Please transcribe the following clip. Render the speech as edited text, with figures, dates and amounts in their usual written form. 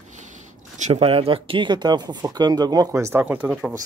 Tinha parado aqui que eu tava fofocando alguma coisa, tava contando pra vocês.